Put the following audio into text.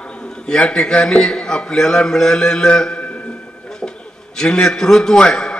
या ठिकाणी आपल्याला मिळालेलं जे नेतृत्व आहे.